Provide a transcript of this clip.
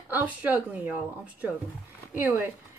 I'm struggling, y'all. I'm struggling. Anyway.